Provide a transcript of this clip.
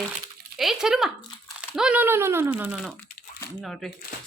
ಏಯ್ ಚರುಮ, no no no no no no no no no. ನೋಡ್ರಿ.